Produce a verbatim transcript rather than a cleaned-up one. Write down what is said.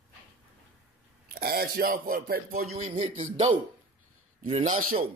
I asked y'all for the paper before you even hit this door. You did not show me.